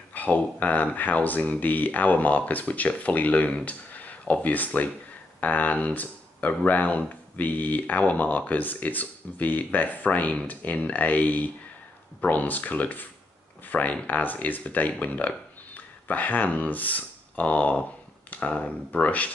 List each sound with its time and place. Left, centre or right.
0.1 s speech: left